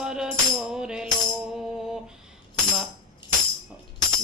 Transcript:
કરજો રે લો.